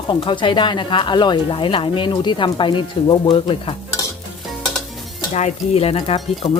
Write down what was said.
ของเขาใช้ได้นะคะ อร่อยหลายๆ เมนูที่ทำไปนี่ถือว่า work เลยค่ะ ได้ที่แล้วนะคะพริกของ